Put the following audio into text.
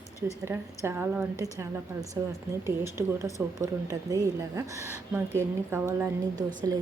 చూసారా, చాలా అంటే చాలా పలచగా వస్తుంది. టేస్ట్ కూడా సూపర్ ఉంటుంది. ఇలాగా మనకి ఎన్ని కావాలో అన్ని దోశలు.